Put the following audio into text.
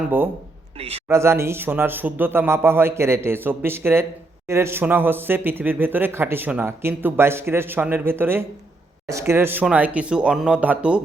আমরা জানি সোনার শুদ্ধতা মাপা হয় ক্যারেটে। 24 ক্যারেট সোনা হচ্ছে পৃথিবীর ভেতরে খাঁটি সোনা, কিন্তু 22 ক্যারেট স্বর্ণের ভেতরে 22 ক্যারেট সোনায় কিছু অন্য ধাতু।